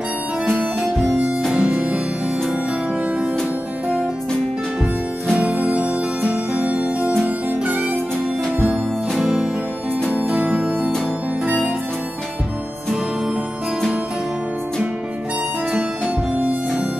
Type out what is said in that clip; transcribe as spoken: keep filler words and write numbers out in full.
(no speech)